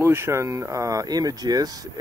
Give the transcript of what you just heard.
Resolution images.